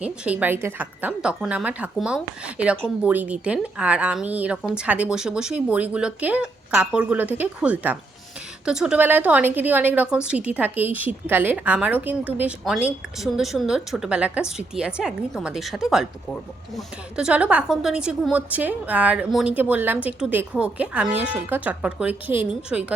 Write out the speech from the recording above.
সেই বাড়িতে থাকতাম, তখন আমার ঠাকুমাও এরকম বড়ি দিতেন, আর আমি এরকম ছাদে বসে বসে ওই বড়িগুলোকে কাপড়গুলো থেকে খুলতাম। তো ছোটোবেলায় তো অনেকেরই অনেক রকম স্মৃতি থাকে এই শীতকালের, আমারও কিন্তু বেশ অনেক সুন্দর সুন্দর ছোটোবেলাকার স্মৃতি আছে, একদিন তোমাদের সাথে গল্প করব। তো চলো, পাখম তো নিচে ঘুমোচ্ছে, আর মণিকে বললাম যে একটু দেখো ওকে, আমি আর সৈকত চটপট করে খেয়ে নিই। সৈকত।